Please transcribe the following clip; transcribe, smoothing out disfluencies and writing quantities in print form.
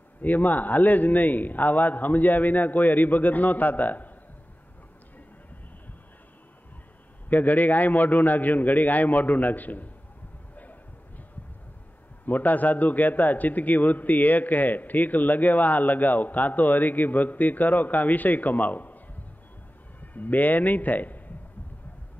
એમાં હાલે જ નહીં. આ વાત સમજ્યા વિના કોઈ હરિભગત ન થતા કે ઘડીક આય મોઢું નાખશું ને ઘડીક આય મોઢું નાખશું. મોટા સાધુ કહેતા, ચિત્તકી વૃત્તિ એક હે, ઠીક લગે વહાં લગાવો, કાં તો હરિ કી ભક્તિ કરો કાં વિષય કમાવો, બે નહીં થાય.